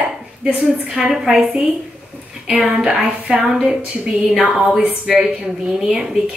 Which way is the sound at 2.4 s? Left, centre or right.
Centre.